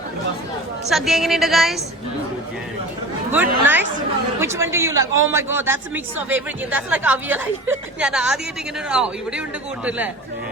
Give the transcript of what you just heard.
സദ്യ എങ്ങനെയുണ്ട് guys? Good, nice. Which one do you like? Oh my God, that's a mix of everything. That's like avial. ഞാൻ ആദ്യമായിട്ട് ഇങ്ങനെ, ഓ, ഇവിടെ ഉണ്ട് കൂട്ടല്ലേ.